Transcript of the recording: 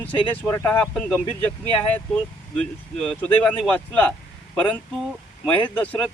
शैलेश वरठा हा पण गंभीर जखमी आहे, तो सुदैवाने वाचला, परंतु महेश दशरथ.